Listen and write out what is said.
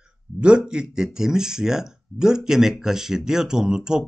4 litre temiz suya 4 yemek kaşığı diatomlu toprak.